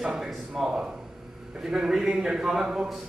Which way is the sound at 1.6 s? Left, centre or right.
Centre.